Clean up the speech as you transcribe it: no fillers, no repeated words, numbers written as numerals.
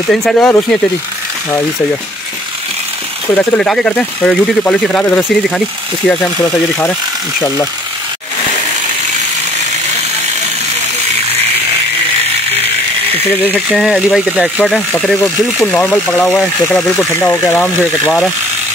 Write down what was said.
तो इन साइड रोशनी अच्छी थी। हाँ ये सही है। इसको वैसे तो लिटा के करते हैं, पर यूट्यूब की पॉलिसी ख़राब है, ज़बरदस्ती नहीं दिखानी, उसकी वजह से हम थोड़ा सा ये दिखा रहे हैं इंशाअल्लाह। इस देख सकते हैं अली भाई कितने एक्सपर्ट हैं, बकरे को बिल्कुल नॉर्मल पकड़ा हुआ है, बकरा बिल्कुल ठंडा होकर आराम से कटवा रहा है।